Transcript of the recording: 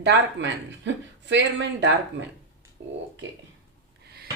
Dark man, fair man, dark man. Okay.